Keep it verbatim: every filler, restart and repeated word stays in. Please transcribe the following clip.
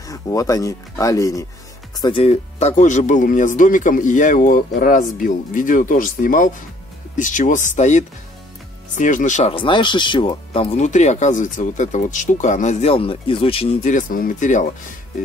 Вот они, олени. Кстати, такой же был у меня с домиком, и я его разбил. Видео тоже снимал, из чего состоит снежный шар. Знаешь, из чего? Там внутри, оказывается, вот эта вот штука, она сделана из очень интересного материала.